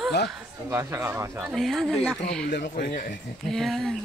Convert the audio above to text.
Ha? Kung kasya ka, kasya. Ayan, ang laki. Ito ang problema ko eh. Ayan.